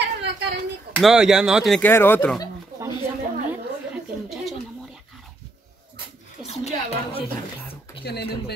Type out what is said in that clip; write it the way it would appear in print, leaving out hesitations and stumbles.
No, ya no, tiene que ser otro. Vamos a poner a que el muchacho enamore a Caro. Es un Que le dé un